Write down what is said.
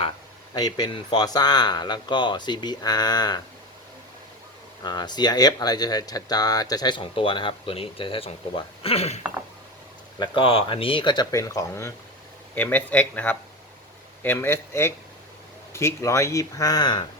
ไอเป็น Forza แล้วก็ CBR CRF อะไรจะใช้ 2 ตัวนะครับ ตัวนี้จะใช้ 2 ตัว แล้วก็อันนี้ก็จะเป็นของ MSX นะครับ MSX Click 125